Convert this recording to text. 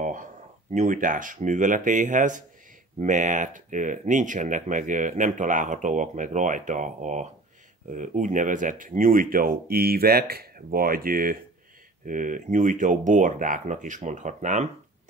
A nyújtás műveletéhez, mert nincsenek meg, nem találhatóak meg rajta a úgynevezett nyújtó ívek, vagy nyújtó bordáknak is mondhatnám.